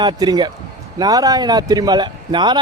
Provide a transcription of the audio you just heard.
நாராயணாத்திரி மலை.